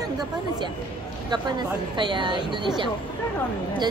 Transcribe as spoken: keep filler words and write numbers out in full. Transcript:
Nggak panas ya? Nggak panas kayak Indonesia.